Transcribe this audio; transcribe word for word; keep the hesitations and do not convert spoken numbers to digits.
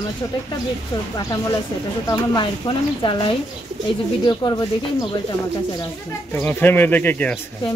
আমার ছোট একটা পাঠা মোবাইল সেট আছে, তো আমার মায়ের ফোন আমি চালাই, এই যে ভিডিও করবো দেখেই মোবাইলটা আমার কাছে রাখি। তখন ফ্যামিলিতে কে কে আছে?